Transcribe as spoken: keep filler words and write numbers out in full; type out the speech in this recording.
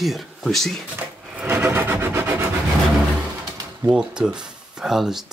Here, you see? What the hell is